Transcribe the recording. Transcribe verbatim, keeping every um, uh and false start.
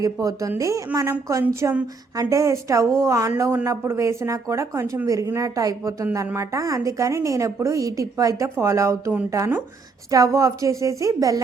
పోతుంది. మనం కొంచెం అంటే స్టవ్ ఆన్లో ఉన్నప్పుడు వేసినా కూడా కొంచెం విరిగినట్టు అయిపోతుంది అనమాట. అందుకని నేను ఎప్పుడు ఈ టిప్ అయితే ఫాలో అవుతూ ఉంటాను. స్టవ్ ఆఫ్ చేసేసి బెల్లం.